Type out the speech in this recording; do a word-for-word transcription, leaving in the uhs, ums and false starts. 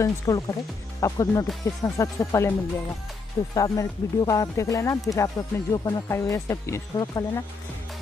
Install करें, आपको notification सबसे पहले मिल जाएगा। दोस्तों आप मेरे वीडियो का आप देख लेना, फिर आप अपने जियो फोन में काई O S app install कर लेना।